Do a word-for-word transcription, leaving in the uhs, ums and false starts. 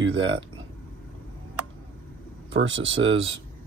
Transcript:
Do that. First it says